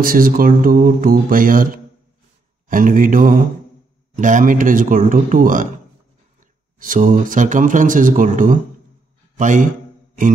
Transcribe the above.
Is equal to 2 pi r, and we know diameter is equal to 2r. So circumference is equal to pi.